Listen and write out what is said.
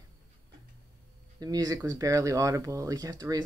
The music was barely audible. Like, you have to raise